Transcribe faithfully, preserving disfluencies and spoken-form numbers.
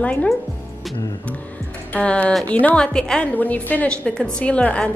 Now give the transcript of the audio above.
Liner. Mm-hmm. Uh, you know, at the end, when you finish the concealer and